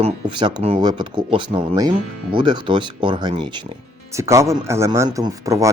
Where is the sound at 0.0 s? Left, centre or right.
Centre.